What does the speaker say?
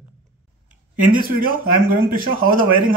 In this video, I am going to show how the wiring